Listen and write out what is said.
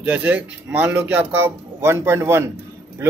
जैसे मान लो कि आपका 1.1।